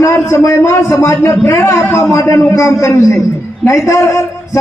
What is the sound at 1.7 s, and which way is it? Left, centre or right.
A man's voice, left.